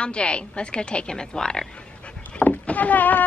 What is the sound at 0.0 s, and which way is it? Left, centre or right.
A woman's voice, left.